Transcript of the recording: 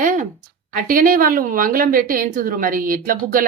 అట్టిగానే వాళ్ళు మంగళం పెట్టి ఏం చూదురు మరి ఎట్లా బుగ్గలు.